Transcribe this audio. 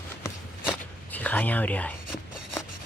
สิขายาวเด้อ้าย